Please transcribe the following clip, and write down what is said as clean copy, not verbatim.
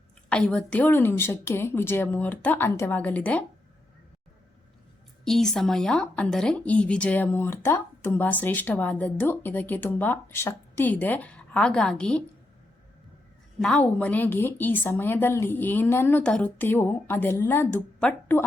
57 ನಿಮಿಷಕ್ಕೆ ವಿಜಯ ಮುಹೂರ್ತ ಅಂತ್ಯವಾಗಲಿದೆ. ಈ ಸಮಯ ಅಂದರೆ ಈ ವಿಜಯ ಮುಹೂರ್ತ ತುಂಬ ಶ್ರೇಷ್ಠವಾದದ್ದು. ಇದಕ್ಕೆ ತುಂಬ ಶಕ್ತಿ ಇದೆ. ಹಾಗಾಗಿ ನಾವು ಮನೆಗೆ ಈ ಸಮಯದಲ್ಲಿ ಏನನ್ನು ತರುತ್ತೇವೋ ಅದೆಲ್ಲ ದುಪ್ಪಟ್ಟು.